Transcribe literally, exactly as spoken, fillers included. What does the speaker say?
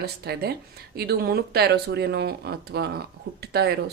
ಕಾಣಿಸ್ತಾ ಇದೆ. ಇದು ಮುಣುಗ್ತಾ ಇರೋ ಸೂರ್ಯನೋ ಅಥವಾ ಹುಟ್ಟುತ್ತಾ ಇರೋ.